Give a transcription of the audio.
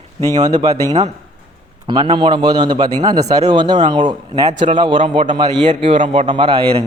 நீங்கள் வந்து பார்த்தீங்கன்னா மண்ணை மூடும் போது வந்து பார்த்திங்கன்னா அந்த சருவு வந்து நாங்கள் நேச்சுரலாக உரம் போட்ட மாதிரி, இயற்கை உரம் போட்ட மாதிரி ஆயிருங்க.